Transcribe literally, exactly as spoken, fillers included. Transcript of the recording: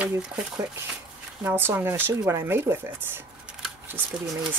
Show you quick, quick. And also I'm gonna show you what I made with it, which is pretty amazing.